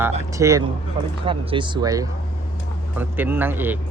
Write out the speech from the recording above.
เทรนคอลเลคชันสวยๆ ของเต็นท์นางเอก